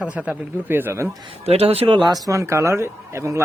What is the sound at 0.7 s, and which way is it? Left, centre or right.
Speech, right.